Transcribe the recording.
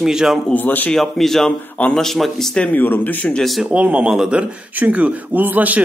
Uzlaşı yapmayacağım, anlaşmak istemiyorum düşüncesi olmamalıdır. Çünkü uzlaşı